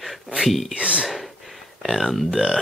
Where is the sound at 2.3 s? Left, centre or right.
Centre.